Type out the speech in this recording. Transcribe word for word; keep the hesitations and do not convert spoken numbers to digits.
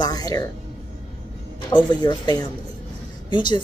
Provider over your family. You just